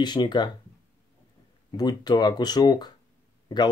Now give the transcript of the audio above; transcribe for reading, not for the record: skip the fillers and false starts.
Яичника, будь то окушок,